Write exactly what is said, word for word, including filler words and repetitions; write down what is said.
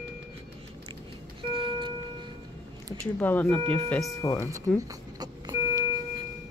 What you balling up your fist for? Hmm?